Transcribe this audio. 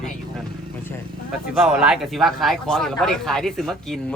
นั่นไม่ใช่ ปฏิว่าร้ายกับสิว่าขายของอีกแล้วไม่ได้ขายที่ซื้อมากิน